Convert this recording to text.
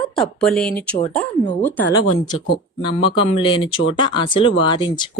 తప్పులేని చోట నువ్వు తల వంచకు, నమ్మకం లేని చోట అసలు వాదించకు.